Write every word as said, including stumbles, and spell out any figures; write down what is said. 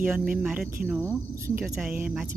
이연민 마르티노 순교자의 마지막.